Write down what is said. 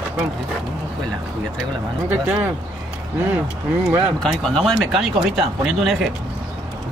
Bueno, ya traigo la mano. ¿Qué tiene? Bueno. Mecánico. Andamos de mecánico ahorita, poniendo un eje.